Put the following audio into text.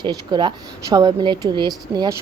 শেষ করা, সবাই মিলে একটু রেস্ট নেওয়া।